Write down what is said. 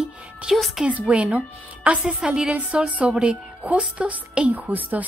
Dios, que es bueno, hace salir el sol sobre justos e injustos.